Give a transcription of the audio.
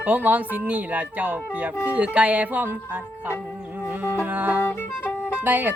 ผมออมสินนี่ล่ะเจ้าเปรียบคือไก่พร้อมหัดขัน ได้